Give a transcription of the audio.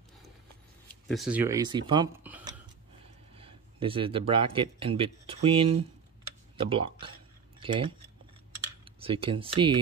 This is your AC pump. This is the bracket in between the block. Okay, so you can see.